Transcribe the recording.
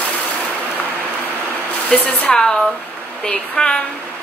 This is how they come.